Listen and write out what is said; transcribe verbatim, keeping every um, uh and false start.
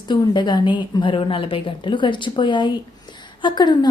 ఉండగానే మరో నలభై గంటలు గడిచిపోయాయి. అక్కడున్న.